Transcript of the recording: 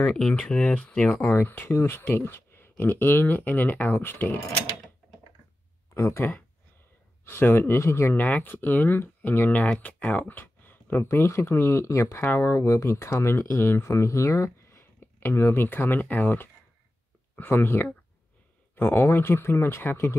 Into this, there are two states, an in and an out state. Okay, so this is your NACS in and your NACS out. So basically, your power will be coming in from here and will be coming out from here. So all I just pretty much have to do